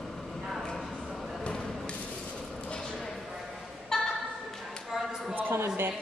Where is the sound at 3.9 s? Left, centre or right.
Centre.